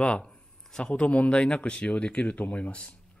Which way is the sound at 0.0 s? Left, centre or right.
Left.